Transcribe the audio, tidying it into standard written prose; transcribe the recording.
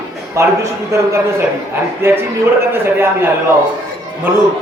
पारितोषिक वितरण करण्यासाठी आणि त्याची निवड करण्यासाठी आम्ही आलेलो आहोत. म्हणून.